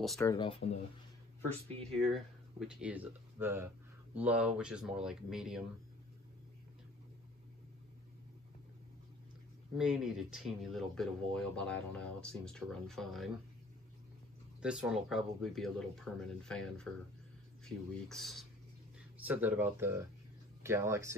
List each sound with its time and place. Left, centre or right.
0.2 s speech: centre
2.0 s speech: centre
9.8 s speech: centre
14.6 s speech: centre